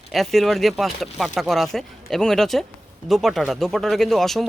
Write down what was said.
Ash silver দিয়ে পাটটা করা আছে। এবং এটা হচ্ছে দোপাট্টাটা কিন্তু অসম্ভব।